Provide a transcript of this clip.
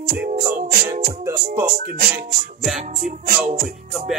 Flip, come back with the fucking Mac. Mac get flowing, come back.